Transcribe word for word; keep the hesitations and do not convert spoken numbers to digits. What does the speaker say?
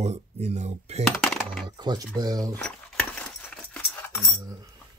You know, pink uh, clutch bells. Uh,